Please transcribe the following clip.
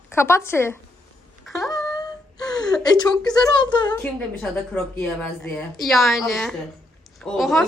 Kapat şeyi. Çok güzel oldu. Kim demiş Ada crop giyemez diye? Yani. Al işte. Oldu. Oha.